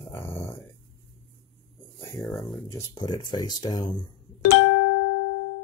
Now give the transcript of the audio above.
Here, I'm going to just put it face down.